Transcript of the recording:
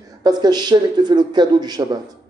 Parce qu'Hachem, il te fait le cadeau du Shabbat.